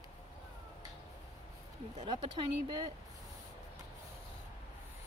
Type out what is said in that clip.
Move that up a tiny bit.